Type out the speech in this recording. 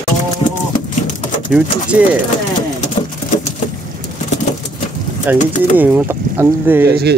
Yuci, cik. Ikan kecik ni, mentak ande.